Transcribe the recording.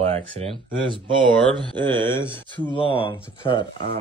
Accident. This board is too long to cut on